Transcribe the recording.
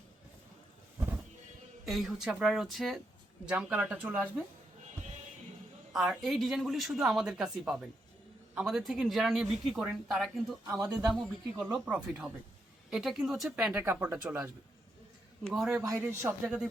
এই হচ্ছে আপনার হচ্ছে জাম কালারটা চলে আসবে। আর এই ডিজাইনগুলি শুধু আমাদের কাছেই পাবেন। আমাদের থেকে যারা নিয়ে বিক্রি করেন তারা কিন্তু আমাদের দামও বিক্রি করলেও প্রফিট হবে। এটা কিন্তু হচ্ছে প্যান্টের কাপড়টা চলে আসবে। ঘরের বাইরে সব জায়গাতেই।